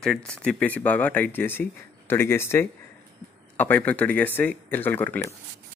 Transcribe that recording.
Threads తిప్పేసి బాగా tight చేసి తొడిగేస్తే, ఆ పైప్లోకి తొడిగేస్తే ఎలుకలు కొరకలేవు.